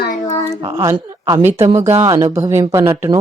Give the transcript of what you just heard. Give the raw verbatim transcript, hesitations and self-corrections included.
అ- అమితముగా అనుభవింపనట్టును.